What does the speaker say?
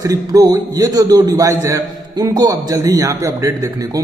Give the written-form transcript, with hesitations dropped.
3 Pro, ये जो दो डिवाइस है उनको अब जल्द ही यहाँ पे अपडेट देखने को।